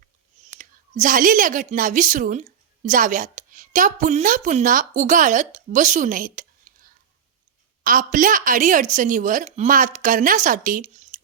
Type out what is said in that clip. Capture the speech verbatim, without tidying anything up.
झालेल्या घटना विसरून जाव्यात, त्या पुन्हा पुन्हा उगाळत बसू नयेत. आपल्या अडीअडचणीवर मात करण्यासाठी.